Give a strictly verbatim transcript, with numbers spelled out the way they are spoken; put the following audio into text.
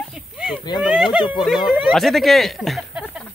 Sufriendo mucho por no. Así de que...